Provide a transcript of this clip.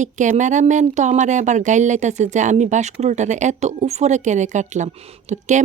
Cameraman তো আমার আবার গাইল লাইতাছে যে আমি বাঁশকুড়ুলটারে এত উপরে কেড়ে কাটলাম। তো।